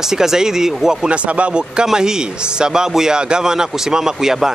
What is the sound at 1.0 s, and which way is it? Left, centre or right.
Speech, right.